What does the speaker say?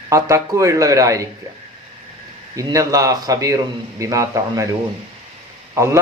ആ തഖ്വയുള്ളവരായിരിക്കുക. ഇന്നല്ലാഹ ഖബീറും ബിമാ തഅമലൂൻ.